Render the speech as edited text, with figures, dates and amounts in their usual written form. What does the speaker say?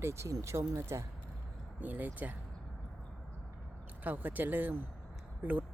ได้ชื่นชมแล้วจ้ะ นี่เลยจ้ะ เขาก็จะเริ่มหลุด